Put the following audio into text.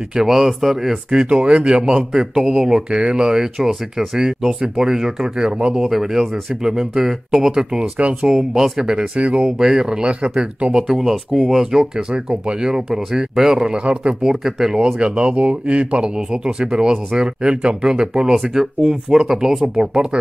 Y que va a estar escrito en diamante todo lo que él ha hecho. Así que sí, Dustin Poirier, yo creo que, hermano, deberías de simplemente tómate tu descanso, más que merecido, ve y relájate, tómate unas cubas, yo que sé, compañero, pero sí, ve a relajarte porque te lo has ganado y para nosotros siempre vas a ser el campeón de pueblo. Así que un fuerte aplauso por parte